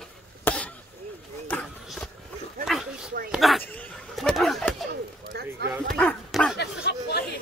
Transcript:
You're supposed to be playing. That's not playing. That's not playing.